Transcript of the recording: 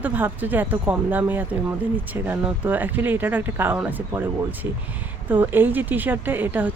তো ভাবছো যে এত কম দামে এত এর মধ্যে নিচ্ছে কেন? তো অ্যাকচুয়ালি এটারও একটা কারণ আছে, পরে বলছি। তো এই যে টি শার্টটা, এটা হচ্ছে।